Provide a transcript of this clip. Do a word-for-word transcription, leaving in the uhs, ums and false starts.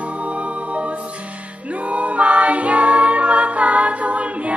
Numai El păcatul mi-a